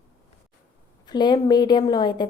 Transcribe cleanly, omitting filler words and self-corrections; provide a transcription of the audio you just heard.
Flame మీడియంలో అయితే.